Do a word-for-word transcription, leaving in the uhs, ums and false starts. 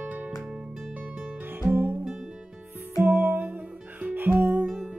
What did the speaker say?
Hope for home.